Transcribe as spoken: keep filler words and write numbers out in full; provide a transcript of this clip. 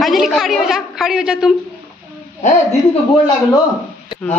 अंजलि खड़ी हो जा, खड़ी हो जा तुम। ए दीदी को गोड़ लागलो।